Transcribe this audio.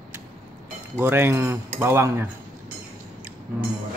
Goreng bawangnya.